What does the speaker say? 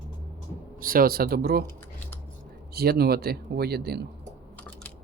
Все оце добро з'єднувати воєдино.